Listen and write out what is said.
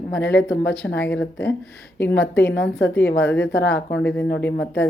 ಮನೇಲೇ ತುಂಬ ಚೆನ್ನಾಗಿರುತ್ತೆ. ಈಗ ಮತ್ತೆ ಇನ್ನೊಂದು ಸತಿ ಅದೇ ಥರ ಹಾಕ್ಕೊಂಡಿದ್ದೀನಿ ನೋಡಿ. ಮತ್ತೆ.